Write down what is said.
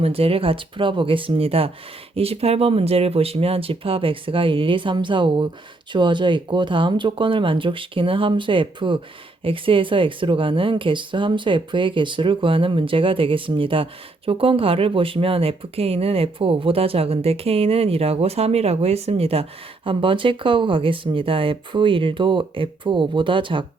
문제를 같이 풀어보겠습니다. 28번 문제를 보시면 집합 x가 1, 2, 3, 4, 5 주어져 있고 다음 조건을 만족시키는 함수 f, x에서 x로 가는 개수 함수 f의 개수를 구하는 문제가 되겠습니다. 조건 가를 보시면 fk는 f5보다 작은데 k는 2라고 3이라고 했습니다. 한번 체크하고 가겠습니다. f1도 f5보다